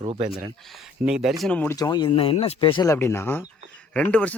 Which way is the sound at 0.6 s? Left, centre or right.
Centre.